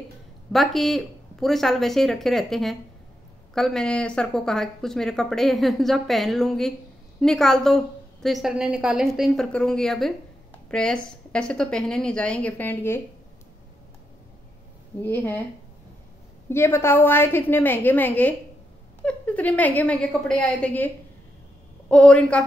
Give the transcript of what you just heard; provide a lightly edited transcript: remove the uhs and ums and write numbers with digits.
बाकी पूरे साल वैसे ही रखे रहते हैं। कल मैंने सर को कहा कि कुछ मेरे कपड़े जब पहन लूँगी निकाल दो, तो इस सर ने निकाले हैं, तो इन पर करूँगी अब प्रेस। ऐसे तो पहने नहीं जाएंगे फ्रेंड। ये है, ये बताओ आए थे इतने महंगे महंगे, इतने महंगे महंगे कपड़े आए थे ये, और इनका।